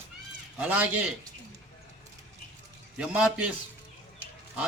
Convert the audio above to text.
అలాగే ఎంఆర్పిఎస్.